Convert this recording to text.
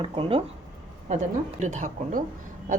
ಮಾಡಿಕೊಂಡು ಅದನ್ನು ಹುರಿದು ಹಾಕ್ಕೊಂಡು.